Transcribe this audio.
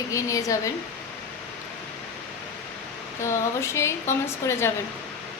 এগিয়ে নিয়ে যাবেন। তো অবশ্যই কমেন্টস করে যাবেন।